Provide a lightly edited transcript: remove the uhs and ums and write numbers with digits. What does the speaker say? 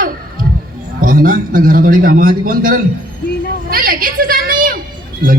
पाहना ना घरात थोडी कामं आधी कोण करेल? तर लगेच जाणार नाही.